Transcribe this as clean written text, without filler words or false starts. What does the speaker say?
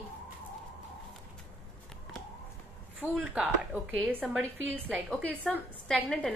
Fool card. Okay, somebody feels like, okay, some stagnant.